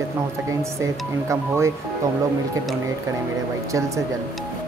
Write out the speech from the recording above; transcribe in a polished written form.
जितना हो सके इनसे इनकम होए तो हम लोग मिलकर डोनेट करें मेरे भाई जल्द से जल्द।